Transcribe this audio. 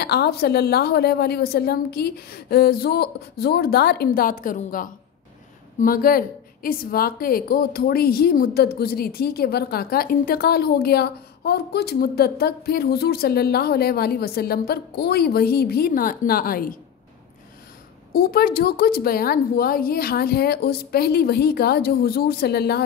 आप सल्लल्लाहु अलैहि वसल्लम की ज़ोरदार इमदाद करूँगा। मगर इस वाक़े को थोड़ी ही मुद्दत गुज़री थी कि वरक़ा का इंतकाल हो गया और कुछ मुद्दत तक फिर हुज़ूर सल्लल्लाहु अलैहि वसल्लम पर कोई वही भी ना आई। ऊपर जो कुछ बयान हुआ ये हाल है उस पहली वही का जो हुज़ूर सल्लल्लाहु।